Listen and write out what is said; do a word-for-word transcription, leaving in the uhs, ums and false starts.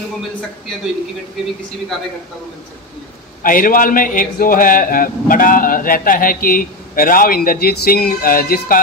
को मिल सकती है तो इनकी गटके भी किसी भी कार्यकर्ता को मिल सकती है। अहिरवाल में एक जो है बड़ा रहता है कि राव इंद्रजीत सिंह जिसका।